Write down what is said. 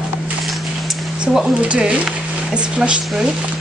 So what we will do is flush through.